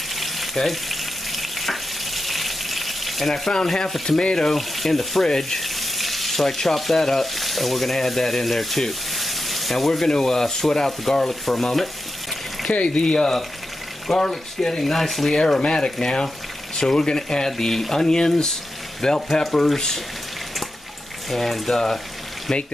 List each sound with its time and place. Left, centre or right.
0.1 s frying: centre
4.2 s speech: left
4.5 s speech: centre
12.7 s speech: left; by 15.3 s centre
15.3 s speech: centre
21.3 s speech: centre